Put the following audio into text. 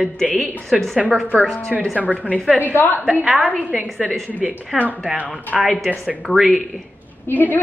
Date, so December 1st to December 25th. But Abby thinks that it should be a countdown. I disagree. You could do